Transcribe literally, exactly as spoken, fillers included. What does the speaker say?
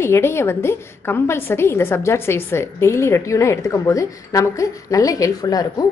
எடையை வந்து கம்பல்சரி இந்த சப்ஜா சீட்ஸ் டெய்லி ரொட்டீனாக எடுத்துக்கும் போது நமக்கு நல்ல ஹெல்ப்ஃபுல்லாக இருக்கும்.